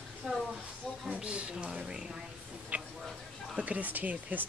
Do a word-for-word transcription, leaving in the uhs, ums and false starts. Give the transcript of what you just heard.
I'm sorry. Look at his teeth. His